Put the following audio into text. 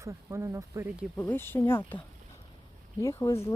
Вони навпереді були щенята. Їх везли.